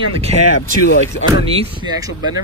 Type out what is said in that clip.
On the cab too, like underneath the actual bed.